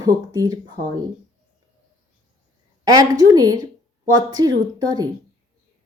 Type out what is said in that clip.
ভক্তির ফল। একজনের পত্রের উত্তরে।